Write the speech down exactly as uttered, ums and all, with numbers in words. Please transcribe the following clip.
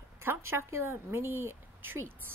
Count Chocula Mini Treats.